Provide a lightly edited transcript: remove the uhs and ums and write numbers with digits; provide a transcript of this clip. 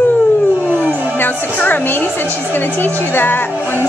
Now Sakura, Manny said she's going to teach you that when